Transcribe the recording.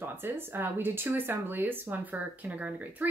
Responses. We did two assemblies, one for kindergarten to grade 3.